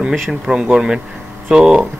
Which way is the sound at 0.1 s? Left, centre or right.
Centre.